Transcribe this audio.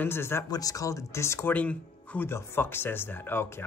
Is that what's called? Discording? Who the fuck says that? Okay,